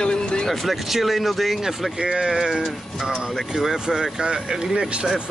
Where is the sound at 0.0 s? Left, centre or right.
Centre.